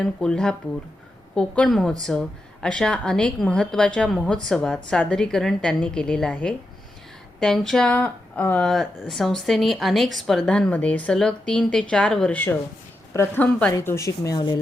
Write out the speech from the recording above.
कोल्हापूर, कोकण महोत्सव अशा अनेक महत्त्वाच्या महोत्सवात सादरीकरण त्यांनी केलेलं आहे. त्यांच्या संस्थेने अनेक स्पर्धांमध्ये सलग 3 ते 4 वर्ष प्रथम पारितोषिक मिळवलेलं.